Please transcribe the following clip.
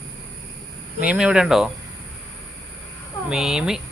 മീമി ഇവിടെ ഉണ്ടോ? മീമി.